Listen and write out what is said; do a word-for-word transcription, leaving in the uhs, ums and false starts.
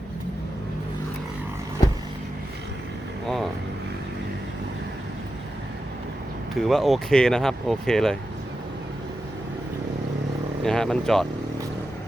อ๋อ ถือว่าโอเคนะครับ โอเคเลย เนี่ยฮะมันจอด